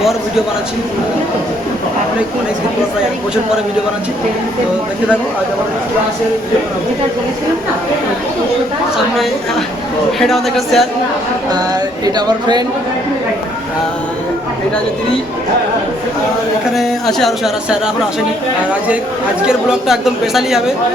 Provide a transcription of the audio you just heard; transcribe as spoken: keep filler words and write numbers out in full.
পর ভিডিও বানাচ্ছি, অনেক অনেক দিন পর, প্রায় এক বছর পরে ভিডিও বানাচ্ছি। তো দেখতে থাকো, আজ আমার ক্লাসের ভিডিও বানাবো। সামনে আহ, এটা আমাদের একটা স্যার, আর এটা আমার ফ্রেন্ড, আর এটা হচ্ছে দিদি, আর এখানে আছে আরও স্যার, স্যার এখন আসেনি। আর আজকে আজকের ব্লগটা একদম স্পেশালি হবে।